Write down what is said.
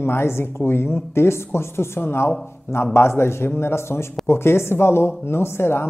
Mais incluir um texto constitucional na base das remunerações, porque esse valor não será